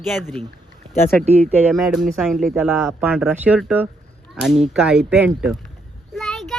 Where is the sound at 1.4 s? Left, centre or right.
Centre.